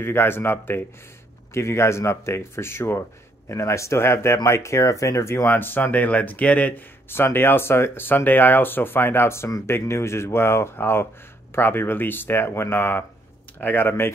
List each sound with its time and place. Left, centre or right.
0.0 s speech: left
7.1 s speech: left